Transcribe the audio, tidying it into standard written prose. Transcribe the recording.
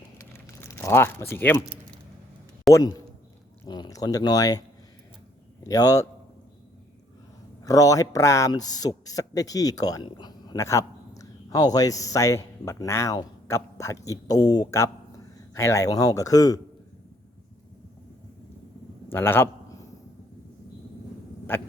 อ๋อ มันสิเค็ม คนจักหน่อย เดี๋ยวรอให้ปลามันสุกสักได้ที่ก่อนนะครับ เฮาค่อยใส่บักนาวกับผักอีตู่กับไฮไลท์ของเฮาก็คือ นั่นแหละครับ ตะ